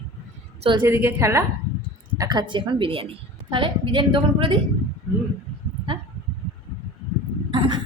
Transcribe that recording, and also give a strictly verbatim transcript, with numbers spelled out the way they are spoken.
চলছে এদিকে খেলা, আর খাচ্ছি এখন বিরিয়ানি। তাহলে বিরিয়ানি দোকান করে দিই। হুম। হ্যাঁ।